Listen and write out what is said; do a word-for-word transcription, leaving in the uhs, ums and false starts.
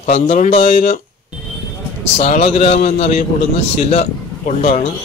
പന്ത്രണ്ടായിരം സാളഗ്രാമം എന്നറിയപ്പെടുന്ന ശില കൊണ്ടാണ്.